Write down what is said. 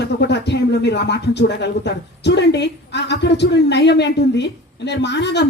1వ అధ్యాయంలో మీరు ఆ మాటను చూడగలుగుతారు. చూడండి, అక్కడ చూడండి, నయోమి అంటుంది, నేను మానాగా.